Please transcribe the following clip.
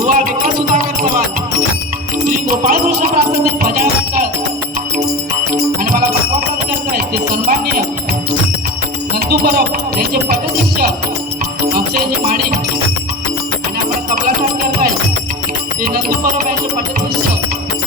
बुवा विकास सुधाकर चव्हाण, श्री गोपाळकृष्ण प्रासादिक भजन मंडळ आणि मला बकवासात करतायत ते सन्माननीय नंदू परब यांचे पटशिष्य अक्षयजी महाडिक आणि आम्हाला तबला साथ करतायत ते नंदू परब यांचे पटशिष्य.